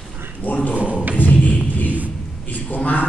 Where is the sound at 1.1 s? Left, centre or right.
Left.